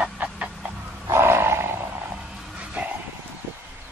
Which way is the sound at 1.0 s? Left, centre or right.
Right.